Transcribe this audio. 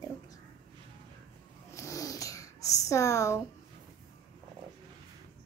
So.